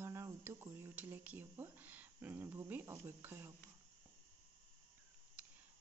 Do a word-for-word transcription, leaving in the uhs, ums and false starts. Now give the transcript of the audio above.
ধৰণৰ উদ্যোগ গঢ়ি উঠিলে কি হ'ব? ভূমি অৱক্ষয় হ'ব।